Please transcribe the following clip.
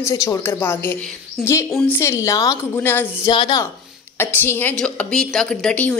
से छोड़कर भाग गए। ये उनसे लाख गुना ज़्यादा अच्छी हैं जो अभी तक डटी हुई।